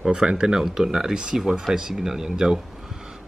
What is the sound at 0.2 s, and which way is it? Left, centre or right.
Speech, right.